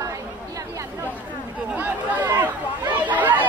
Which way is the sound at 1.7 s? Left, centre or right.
Right.